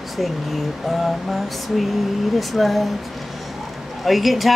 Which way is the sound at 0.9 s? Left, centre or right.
Centre.